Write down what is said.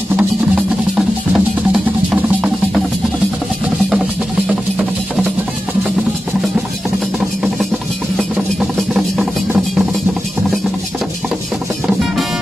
(no speech)